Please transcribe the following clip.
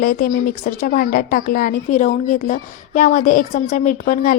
ते मी मिक्सरच्या भांड्यात टाकलं आणि फिरवून घेतलं. यामध्ये 1 चमचा मीठ पण घालायचं.